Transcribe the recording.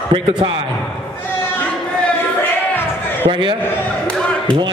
Break the tie. Right here. 1.